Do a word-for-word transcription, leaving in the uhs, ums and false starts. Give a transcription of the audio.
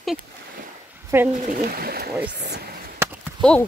Friendly horse. Oh!